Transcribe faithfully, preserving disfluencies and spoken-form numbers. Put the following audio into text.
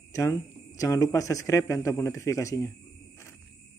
Jangan, jangan lupa subscribe dan tombol notifikasinya.